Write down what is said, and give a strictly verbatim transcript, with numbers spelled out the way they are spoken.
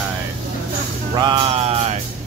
Right.